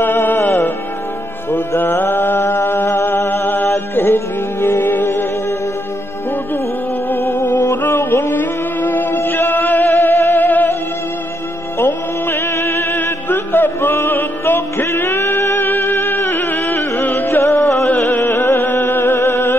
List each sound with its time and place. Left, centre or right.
0.0 s music: left
1.8 s music: left
3.3 s a sound: left
3.6 s music: left
7.1 s music: left
10.3 s music: left
11.8 s music: left
12.9 s music: left
17.8 s music: left